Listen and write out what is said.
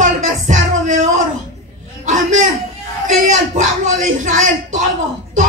El becerro de oro. Amén. Y el pueblo de Israel, todo.